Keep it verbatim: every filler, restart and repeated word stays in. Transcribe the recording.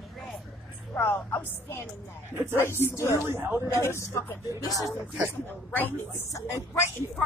Bro, I was standing there. I stood, and they just fucking, they just threw something right in, right in front.